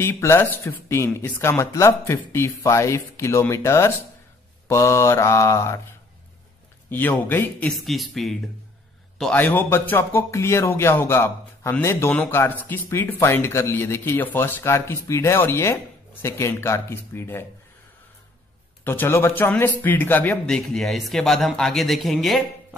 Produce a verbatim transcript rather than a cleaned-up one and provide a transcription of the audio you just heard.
Plus fifteen, इसका मतलब fifty five kilometre per hour. ये हो गई इसकी स्पीड। तो I hope बच्चों आपको क्लियर हो गया होगा। हमने दोनों कार्स की स्पीड फाइंड कर ली है। देखिए ये फर्स्ट कार की स्पीड है और ये सेकेंड कार की स्पीड है। तो चलो बच्चों हमने स्पीड का भी अब देख लिया है। इसके बाद हम आगे देखेंगे।